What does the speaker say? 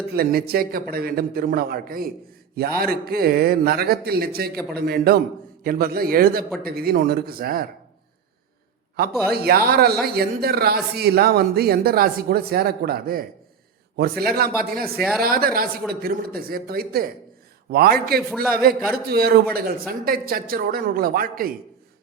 நிச்சயிக்கப்பட வேண்டும் திருமண வாழ்க்கை, யாருக்கு நரகத்தில் நிச்சயிக்கப்பட வேண்டும் என்பதில் எழுதப்பட்ட விதின்னு ஒன்று இருக்குது சார். அப்போ யாரெல்லாம் எந்த ராசியெல்லாம் வந்து எந்த ராசி கூட சேரக்கூடாது. ஒரு சிலர்லாம் பார்த்தீங்கன்னா சேராத ராசி கூட திருமணத்தை சேர்த்து வைத்து வாழ்க்கை ஃபுல்லாகவே கருத்து வேறுபாடுகள், சண்டை சச்சரோட உங்களை வாழ்க்கை.